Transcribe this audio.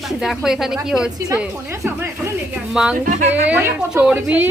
দেখো এখানে কি হচ্ছে, মাংসের চর্বি।